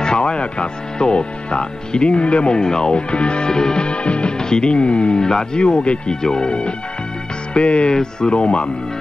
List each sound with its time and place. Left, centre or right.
0.0 s speech: left